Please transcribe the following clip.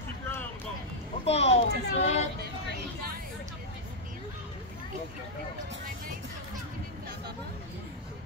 One ball, two strikes.